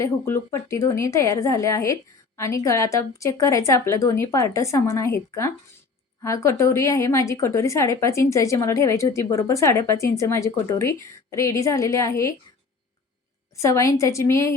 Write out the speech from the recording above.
हुकलूक पट्टी दोन्ही तयार झाले आहेत. आणि गळा आता चेक करायचा आपला दोन्ही पार्ट समान आहेत का. हा कटोरी आहे, माझी कटोरी 5.5 इंचाची मला ठेवायची होती, बरोबर 5.5 इंच माझी कटोरी रेडी झालेली आहे. 1.25 इंचाची मी.